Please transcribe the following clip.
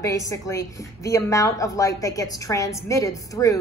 Basically, the amount of light that gets transmitted through.